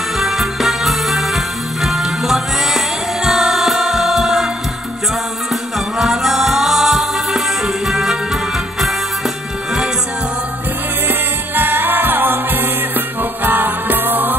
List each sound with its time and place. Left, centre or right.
0.2 s music: centre
5.5 s music: centre
11.1 s music: right